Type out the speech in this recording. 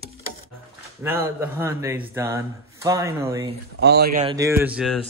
Now that the Hyundai's done, finally, all I gotta do is just